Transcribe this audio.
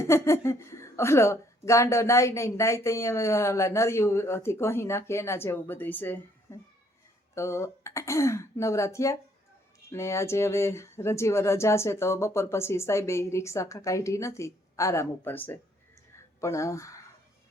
ઓલો ગાંડો નાઈ નહીં નાઈ તો અહીંયા ઓલા નરિયું થી કહી નાખે એના જેવું બધું છે. તો નવરા થયા ને આજે હવે રજા છે, તો બપોર પછી સાહેબે રિક્ષા કાઢી નથી, આરામ ઉપર છે. પણ.